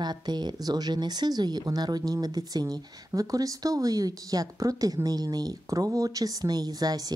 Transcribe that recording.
Препарати з ожини сизої у народній медицині використовують як протигнильний, кровоочисний засіб.